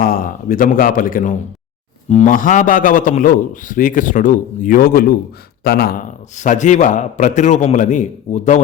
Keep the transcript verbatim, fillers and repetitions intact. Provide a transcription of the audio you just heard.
ఆ విధముగా పలికెను. మహాభాగవతంలో శ్రీకృష్ణుడు యోగులు తన సజీవ ప్రతిరూపములని ఉద్ధవు.